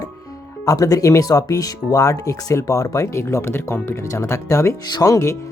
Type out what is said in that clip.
আপনাদের MS Office, Word, Excel, PowerPoint এগুলো আপনাদের কম্পিউটারে জানা থাকতে হবে। সঙ্গে